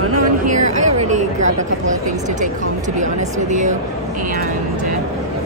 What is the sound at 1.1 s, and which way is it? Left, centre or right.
Speech, right.